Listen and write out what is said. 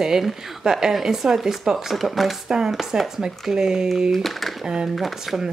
But inside this box I've got my stamp sets, my glue, that's from the